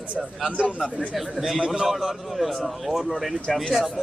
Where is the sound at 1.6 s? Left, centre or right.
Right.